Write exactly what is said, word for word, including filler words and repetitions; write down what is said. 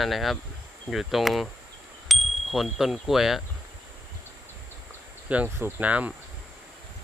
นะครับอยู่ตรง โคนต้นกล้วยฮะ เครื่องสูบน้ำ